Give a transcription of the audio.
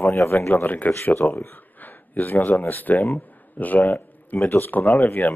Węgla na rynkach światowych. Jest związany z tym, że my doskonale wiemy,